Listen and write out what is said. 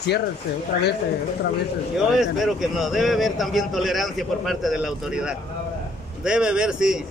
Ciérrese otra vez, otra vez. Yo espero que no. Debe haber también tolerancia por parte de la autoridad. Debe haber, sí.